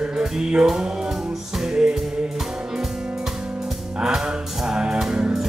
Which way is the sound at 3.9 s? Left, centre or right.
Centre.